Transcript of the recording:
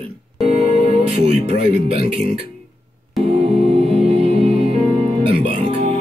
Twój private banking. mBank.